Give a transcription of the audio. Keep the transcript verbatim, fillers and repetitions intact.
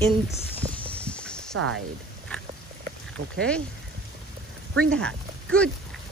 Inside. Okay. Bring the hat. Good.